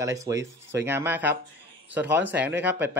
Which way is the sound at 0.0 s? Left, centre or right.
Centre.